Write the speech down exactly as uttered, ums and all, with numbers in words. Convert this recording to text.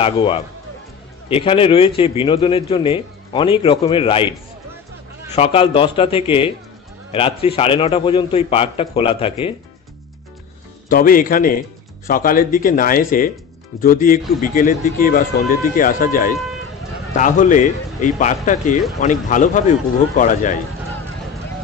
লাগোয়া। এখানে রয়েছে বিনোদনের জন্যে অনেক রকমের রাইডস। সকাল দশটা থেকে রাত্রি সাড়ে নটা পর্যন্ত এই পার্কটা খোলা থাকে। তবে এখানে সকালের দিকে না এসে যদি একটু বিকেলের দিকে বা সন্ধ্যের দিকে আসা যায়, তাহলে এই পার্কটাকে অনেক ভালোভাবে উপভোগ করা যায়।